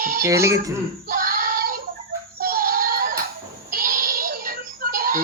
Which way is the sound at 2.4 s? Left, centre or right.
Right.